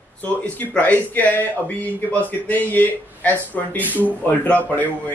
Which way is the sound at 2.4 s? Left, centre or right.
Left.